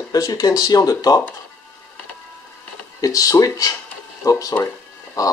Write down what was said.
As you can see on the top, it switch. Oh, sorry.